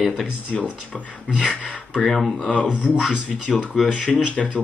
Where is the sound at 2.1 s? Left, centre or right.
Centre.